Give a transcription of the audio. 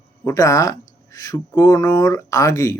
ওটা শুকোনোর আগেই।